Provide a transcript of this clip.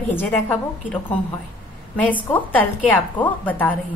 ভেজে দেখাবো কিরকম হয়। मैं इसको तल के आपको बता रही।